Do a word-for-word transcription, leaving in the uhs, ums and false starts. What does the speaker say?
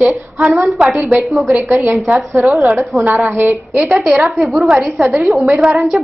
हनुमंत पाटील बेटमोगरेकर यांच्यात सरळ लढत होणार आहे. येत्या तेरा फेब्रुवारी सदरील उमेदवारांचे.